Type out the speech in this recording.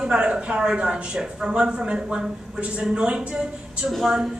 About a paradigm shift from one which is anointed to one